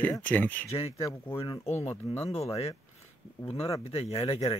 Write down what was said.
Cenik. Cenik'te bu koyunun olmadığından dolayı bunlara bir de yayla gerek.